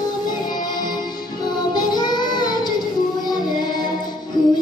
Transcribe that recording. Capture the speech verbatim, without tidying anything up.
Обере, обережить.